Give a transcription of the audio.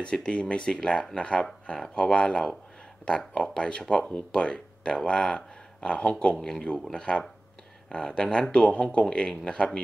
Density ไม่ sig แล้วนะครับเพราะว่าเราตัดออกไปเฉพาะหูเป่ยแต่ว่าฮ่องกงยังอยู่นะครับ ดังนั้นตัวฮ่องกงเองนะครับมี